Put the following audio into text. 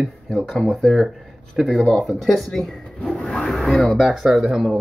It'll come with their certificate of authenticity. And on the back side of the helmet will